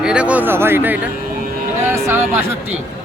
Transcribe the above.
এটা কত ভাই? এটা এটা? এটা 62।